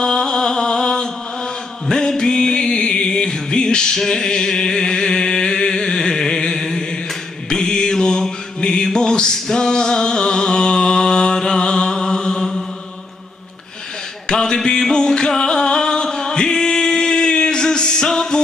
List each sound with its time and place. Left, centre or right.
0.0 s music: centre
5.9 s chant: centre
7.4 s mantra: centre
14.2 s music: centre